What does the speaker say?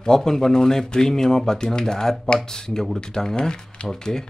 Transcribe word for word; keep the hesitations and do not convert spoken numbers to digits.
Open பண்ணோடனே ப்ரீமியமாக பார்த்தீங்கன்னா இந்த ஏர்பாட்ஸ் இங்கே கொடுத்துட்டாங்க. ஓகே.